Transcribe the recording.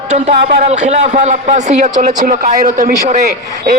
পর্যন্ত আবার আল খিলাফা আল আব্বাসিয়া চলেছিল কায়রোতে, মিশরে।